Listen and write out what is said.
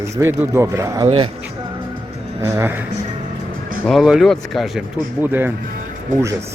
З виду добра, але гололёд, скажімо, тут буде ужас.